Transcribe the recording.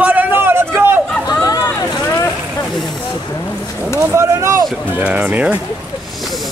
Let's go! Sitting down here.